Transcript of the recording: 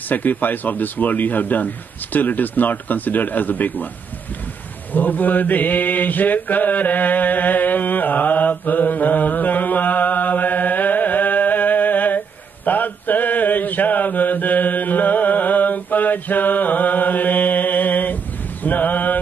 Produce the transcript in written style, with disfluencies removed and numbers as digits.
Sacrifice of this world you have done, still it is not considered as the big one. ਉਪਦੇਸ਼ ਕਰੈ ਆਪ ਨ ਕਮਾਵੈ, ਤਤ ਸ਼ਬਦ ਨ ਪਛਾਨੇ। ਨਾ।